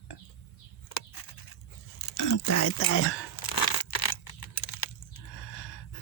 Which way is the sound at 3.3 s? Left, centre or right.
Left.